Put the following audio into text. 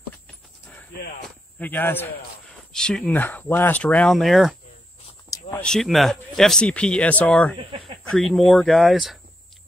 Yeah. Hey guys, shooting the last round there. Shooting the FCP SR Creedmoor, guys.